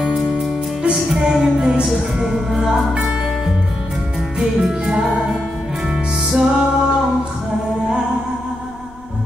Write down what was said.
Dus neem deze glimlach die ik jou zo graag.